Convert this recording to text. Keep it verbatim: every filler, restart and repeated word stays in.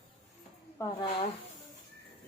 Para.